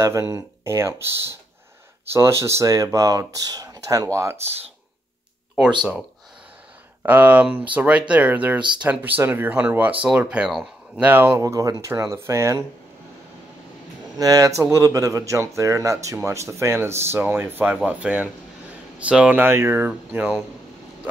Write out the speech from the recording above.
7 amps. So let's just say about 10 watts or so. So right there, there's 10% of your 100 watt solar panel. Now we'll go ahead and turn on the fan. Yeah, it's a little bit of a jump there, not too much. The fan is only a 5 watt fan. So now you're, you know,